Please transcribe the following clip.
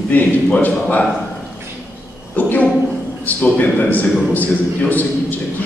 Entende, pode falar. O que eu estou tentando dizer para vocês aqui é o seguinte, é que